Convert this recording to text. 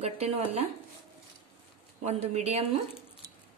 ಗಟ್ಟಿನೂ ಅಲ್ಲ, ಒಂದು ಮೀಡಿಯಮ್.